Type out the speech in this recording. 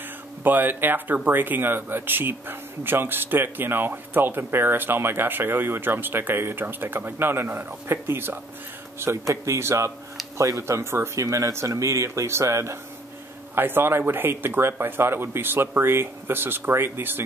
But after breaking a cheap junk stick, you know, he felt embarrassed. Oh my gosh, I owe you a drumstick, I owe you a drumstick. I'm like, no, no, no, no, no, pick these up. So he picked these up, played with them for a few minutes, and immediately said, I thought I would hate the grip. I thought it would be slippery. This is great. These things